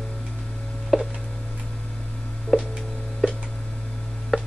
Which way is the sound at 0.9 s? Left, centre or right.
Centre.